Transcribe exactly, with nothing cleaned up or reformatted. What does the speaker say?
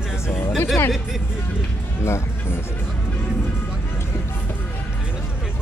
Which one? Nah. Let me see.